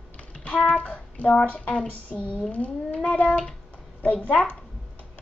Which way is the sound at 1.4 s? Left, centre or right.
Left.